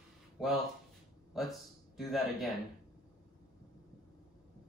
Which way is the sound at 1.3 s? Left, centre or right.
Centre.